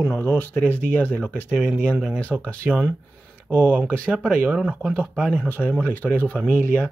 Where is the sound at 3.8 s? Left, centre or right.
Centre.